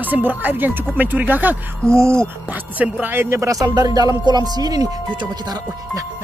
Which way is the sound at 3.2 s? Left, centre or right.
Right.